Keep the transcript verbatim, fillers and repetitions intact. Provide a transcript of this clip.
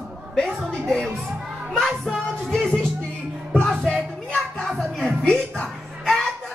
Bênção de Deus. Mas antes de existir projeto Minha Casa Minha Vida, é